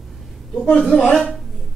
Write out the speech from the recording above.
똑바로 대답 안 해?